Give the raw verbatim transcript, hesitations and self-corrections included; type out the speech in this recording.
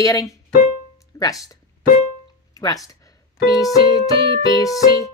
Beginning, rest, rest. B, C, D, B, C.